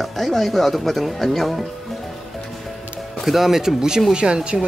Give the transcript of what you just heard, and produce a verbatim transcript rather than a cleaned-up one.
아이고 아이고 아둥바둥 안녕. 그 다음에 좀 무시무시한 친구.